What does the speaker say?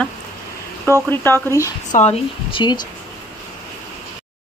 टोकरी टाकरी सारी चीज।